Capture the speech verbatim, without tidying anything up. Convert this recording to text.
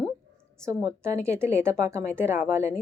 So మొత్తానికైతే లేత పాకం అయితే రావాలని.